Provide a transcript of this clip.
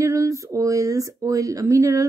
Mineral.